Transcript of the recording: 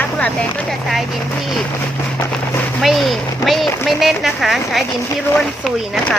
กุหลาบแดงก็จะใช้ดินที่ ไม่แน่นนะคะ ใช้ดินที่ร่วนซุยนะคะ